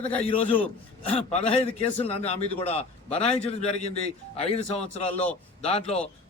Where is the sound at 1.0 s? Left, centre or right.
Left.